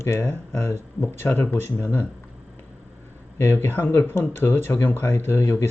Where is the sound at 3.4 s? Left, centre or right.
Left.